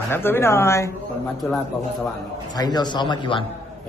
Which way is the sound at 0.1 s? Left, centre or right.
Centre.